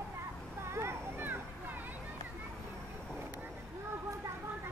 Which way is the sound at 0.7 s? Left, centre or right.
Right.